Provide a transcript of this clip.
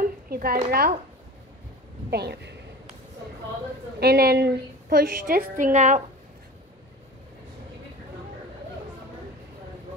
You got it out. Bam. And then push this thing out.